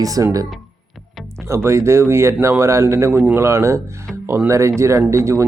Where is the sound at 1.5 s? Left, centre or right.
Right.